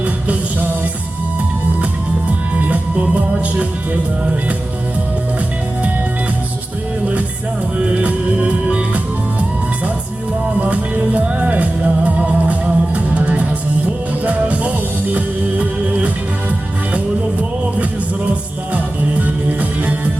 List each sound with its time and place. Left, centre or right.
7.8 s music: right
10.6 s music: right
15.9 s music: right
19.5 s music: right